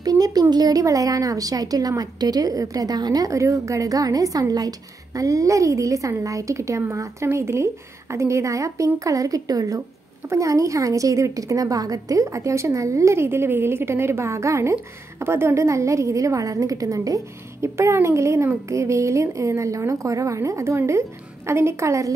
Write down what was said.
പിന്നെ pink lady വളരാൻ ആവശ്യമായിട്ടുള്ള മറ്റൊരു പ്രധാന ഒരു ഘടകമാണ് സൺലൈറ്റ്. നല്ല രീതിയിൽ സൺലൈറ്റ് കിട്ടിയാൽ മാത്രമേ ഇതിൽ അതിന്റേതായ പിങ്ക് കളർ കിട്ടുകയുള്ളൂ. അപ്പോൾ ഞാൻ ഈ ഹാങ് ചെയ്ത് വിട്ടിരിക്കുന്ന ഭാഗത്ത് അത്യാവശ്യം നല്ല രീതിയിൽ വെയിൽ കിട്ടുന്ന ഒരു ഭാഗമാണ്. അപ്പോൾ അതുകൊണ്ട് നല്ല രീതിയിൽ വളർന്ന് കിട്ടുന്നുണ്ട്. ഇപ്പോഴാണെങ്കിൽ നമുക്ക് വെയിൽ നല്ലോണം കുറവാണ്. അതുകൊണ്ട് അതിന്റെ കളറിൽ